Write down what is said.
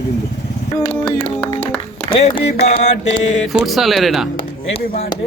To you, happy birthday. Futsal arena. Happy birthday.